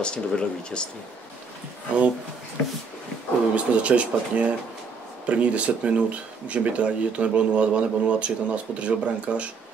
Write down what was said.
Vlastně dovedl k vítězství. No, my jsme začali špatně. Prvních 10 minut můžeme být rádi, že to nebylo 0-2 nebo 0-3, tam nás podržel brankář.